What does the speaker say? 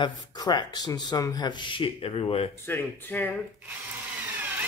Have cracks and some have shit everywhere. Setting 10.